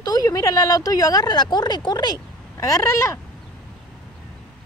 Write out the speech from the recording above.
Tuyo, mírala al lado tuyo, agárrala, corre, corre, agárrala.